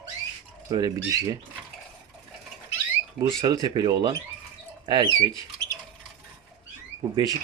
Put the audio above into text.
Böyle bir dişi. Bu sarı tepeli olan erkek. Bu beşik.